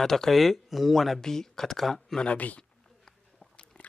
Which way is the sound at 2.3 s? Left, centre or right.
Left.